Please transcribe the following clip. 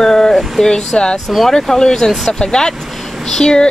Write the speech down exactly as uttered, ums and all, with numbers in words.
There's uh, some watercolors and stuff like that. Here.